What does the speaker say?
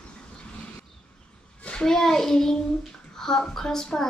We are eating hot cross buns.